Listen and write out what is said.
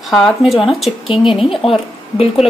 हाथ में जो है ना चिपकेंगे नहीं और बिल्कुल।